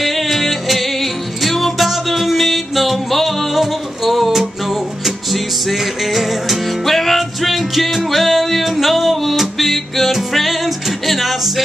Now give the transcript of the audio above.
You won't bother me no more. Oh no, she said. We're out drinking, well, you know we'll be good friends. And I said,